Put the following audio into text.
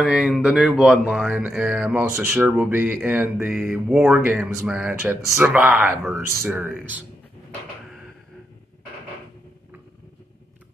The new Bloodline, and most assured will be in the War Games match at the Survivor Series.